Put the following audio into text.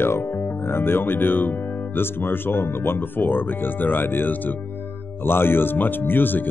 And they only do this commercial and the one before because their idea is to allow you as much music.